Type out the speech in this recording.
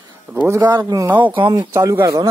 रोजगार नओ काम चालू कर दो ना।